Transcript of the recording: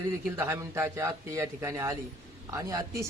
तरी देखील 10 मिनिटाच्या आत ते या ठिकाणी आली आणि अतिशय.